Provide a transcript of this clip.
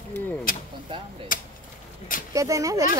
Contá, hombre. ¿Qué tenés de